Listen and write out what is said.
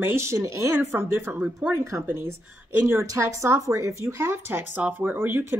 In from different reporting companies in your tax software if you have tax software, or you can